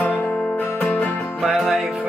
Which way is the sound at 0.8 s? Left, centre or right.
Left.